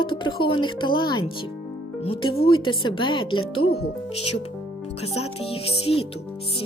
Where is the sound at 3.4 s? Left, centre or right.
Left.